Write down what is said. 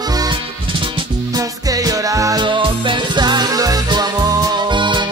Los que he llorado pensando en tu amor.